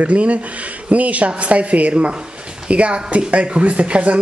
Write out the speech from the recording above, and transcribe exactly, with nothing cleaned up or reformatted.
Perline. Micia, stai ferma. I gatti, ecco, questa è casa mia.